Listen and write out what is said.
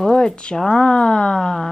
Good job.